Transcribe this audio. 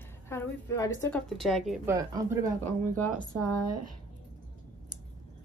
How do we feel? I just took off the jacket, but I'll put it back on. We go outside.